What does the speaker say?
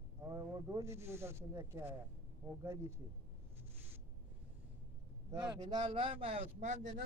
और वो डोली भी उधर से लेके आया, वो गली से। तो बिलाल राम आया, उस्मान।